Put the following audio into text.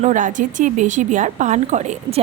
রাজ্যের চেয়ে বেশি বিয়ার পান করে।